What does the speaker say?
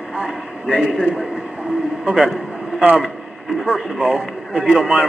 Jason? Okay. First of all, if you don't mind,